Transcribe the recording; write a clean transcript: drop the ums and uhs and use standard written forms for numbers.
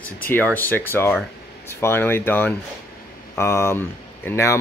It's a TR6R. It's finally done. And now